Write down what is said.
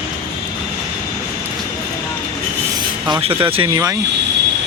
আমার সাথে আছে নিমাই।